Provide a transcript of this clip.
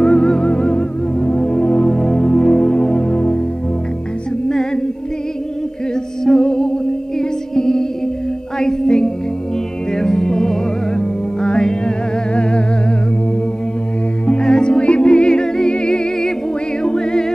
As a man thinketh, so is he. I think, therefore I am. As we believe, we will.